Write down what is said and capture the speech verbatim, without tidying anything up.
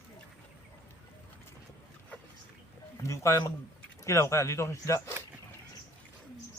Hindi ko kaya magkilaw kaya dito ako sa isda.